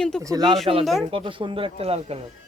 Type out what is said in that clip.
কিন্তু খুবই সুন্দর। কত সুন্দর একটা লাল কালার।